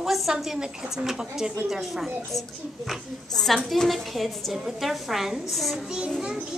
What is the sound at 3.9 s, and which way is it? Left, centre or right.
A woman's voice, centre.